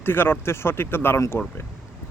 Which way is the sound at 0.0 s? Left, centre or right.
Left.